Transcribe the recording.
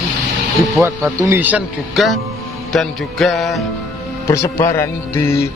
Dibuat batu nisan juga dan juga bersebaran di